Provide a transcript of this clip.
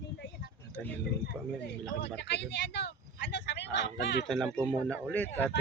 Ito yun naman po, may malaking barko doon. Hanggang dito lang po muna ulit. At